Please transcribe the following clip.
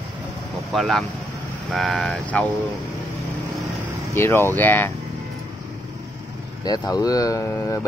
135 mà sau chỉ rồ ga để thử.